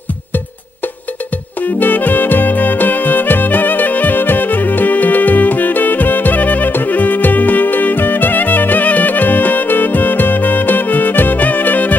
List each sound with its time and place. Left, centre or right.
1.6 s music: left